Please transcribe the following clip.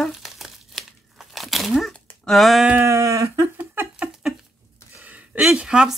Ich hab's.